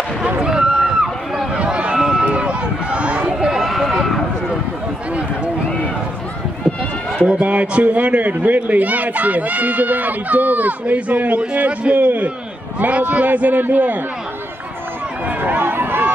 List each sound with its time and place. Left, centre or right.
0.4 s a sound: centre
1.5 s run: centre
2.2 s run: right
3.3 s run: centre
7.2 s speech: right
15.2 s run: right